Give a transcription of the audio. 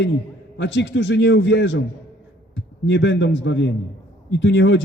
A ci, którzy nie uwierzą, nie będą zbawieni. I tu nie chodzi